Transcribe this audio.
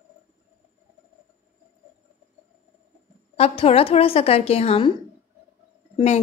अब थोड़ा थोड़ा सा करके हम।